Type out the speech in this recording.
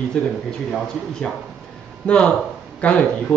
这个你可以去了解一下。那刚刚也提过。